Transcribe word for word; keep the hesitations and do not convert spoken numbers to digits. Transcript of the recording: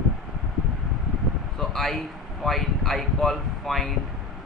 So I find, I call find.